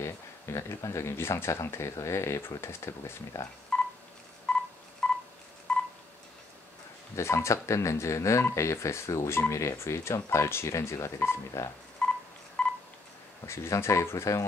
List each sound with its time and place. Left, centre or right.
0.0 s speech: left
3.7 s telephone dialing: centre
4.5 s a sound: centre
5.0 s telephone dialing: centre
7.2 s speech: left
12.0 s telephone dialing: centre
13.5 s speech: left